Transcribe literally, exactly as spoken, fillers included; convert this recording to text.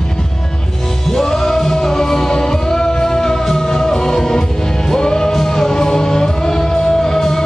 Whoa, whoa.